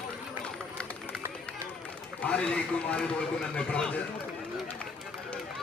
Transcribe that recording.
ആര് ജയിക്കും ആര് തോൽക്കുമെന്ന് പ്രവച.